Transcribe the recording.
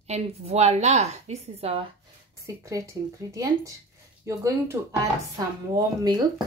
And voila, this is our secret ingredient. You're going to add some warm milk.